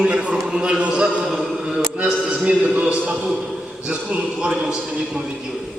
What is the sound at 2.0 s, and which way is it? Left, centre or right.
A man's voice, centre.